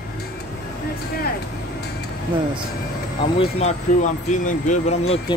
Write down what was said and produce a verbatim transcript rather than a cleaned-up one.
Not too bad. Nice. I'm with my crew. I'm feeling good, but I'm looking.